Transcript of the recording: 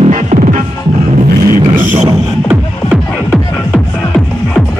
Vibração.